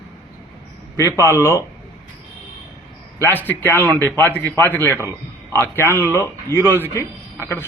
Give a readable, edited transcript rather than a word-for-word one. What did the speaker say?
పీపాల్లో plastic క్యాన్లు ఉంటాయి, 25 లీటర్లు. ఆ క్యాన్లలో ఈ రోజుకి అక్కడ.